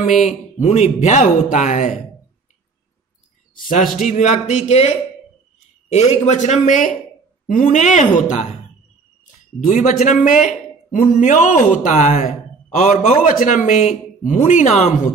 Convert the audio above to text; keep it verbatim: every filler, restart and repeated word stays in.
में मुनिभ्यः होता है। षष्ठी विभक्ति के एक वचनम में मुने होता है, द्विवचनम में मुन्यो होता है और बहुवचनम में मुनि नाम होता।